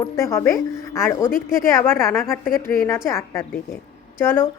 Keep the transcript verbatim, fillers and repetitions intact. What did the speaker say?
করতে হবে। আর ওদিক থেকে আবার রানাঘাট থেকে ট্রেন আছে আটটার দিকে। চলো।